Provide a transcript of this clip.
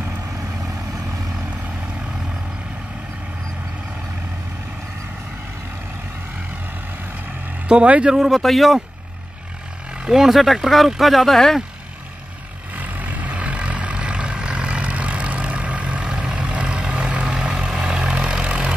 तो भाई ज़रूर बताइयो कौन से ट्रैक्टर का रुक्का ज़्यादा है।